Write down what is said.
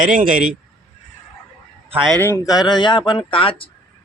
Firing કરી, firing કર્યા પણ કાચ.